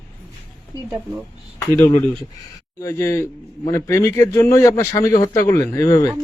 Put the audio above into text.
PW। PWD। ওই যে মানে প্রেমিকের জন্যই আপনার স্বামীকে হত্যা করলেন এইভাবে?